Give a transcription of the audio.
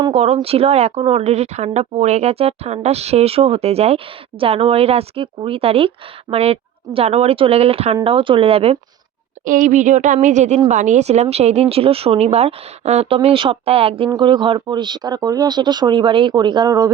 গরম ছিল আর এখন অলরেডি ঠান্ডা পড়ে গেছে, আর ঠান্ডা শেষও হতে যায়। জানুয়ারির আজকে 20 তারিখ, মানে জানুয়ারি চলে গেলে ঠান্ডাও চলে যাবে। এই ভিডিওটা আমি যেদিন বানিয়েছিলাম সেই দিন ছিল শনিবার। তো আমি সপ্তাহে একদিন করে ঘর পরিষ্কার করি, আর সেটা শনিবারেই করি, কারণ রবি।